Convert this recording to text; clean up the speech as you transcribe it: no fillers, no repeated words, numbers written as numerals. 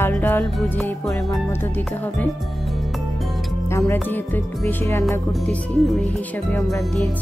ডাল বুঝে পরিমাণ মতো দিতে হবে। আমরা যেহেতু একটু বেশি রান্না করতেছি ওই হিসাবে আমরা দিয়েছি।